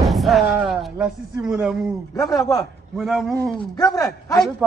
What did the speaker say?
Ah, là, si, mon amour. Grand frère, quoi? Mon amour. Grand frère, aïe.